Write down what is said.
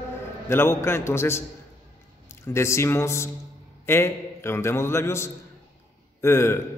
De la boca, entonces decimos E, redondeamos los labios, E.